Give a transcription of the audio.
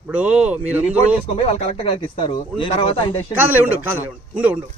ఇప్పుడు మీరు రిపోర్ట్ తీసుకొని పోయి వాళ్ళు కలెక్టర్ గారికి ఇస్తారు. తర్వాత ఆయన డెసిషన్ కాదులే, ఉండు, కాదులే, ఉండు, ఉండు, ఉండు.